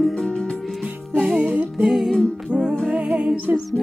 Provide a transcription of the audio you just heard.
Let them praise his name.